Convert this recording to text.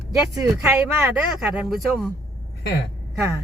อย่าซื้อไข่มาเด้อค่ะท่านผู้ชม ค่ะ